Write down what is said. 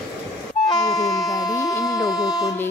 ये रेलगाड़ी इन लोगों को ले।